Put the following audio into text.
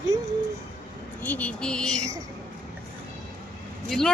ಇಲ್ಲಿ.